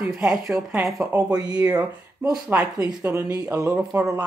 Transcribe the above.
If you've had your plant for over a year, most likely it's going to need a little fertilizer.